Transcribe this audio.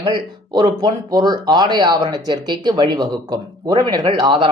ஒரு பொன் பொருள் ஆடை ஆபரண சேர்க்கைக்கு வழிவகுக்கும். உறவினர்கள் ஆதரவு.